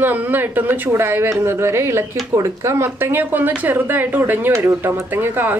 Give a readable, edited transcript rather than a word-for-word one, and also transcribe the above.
നന്നായിട്ടൊന്ന് ചൂടായി വരുന്നത് വരെ ഇളക്കി കൊടുക്കുക. മത്തങ്ങയൊക്കെ ഒന്ന് ചെറുതായിട്ട് ഉടഞ്ഞു വരും കേട്ടോ. മത്തങ്ങയൊക്കെ.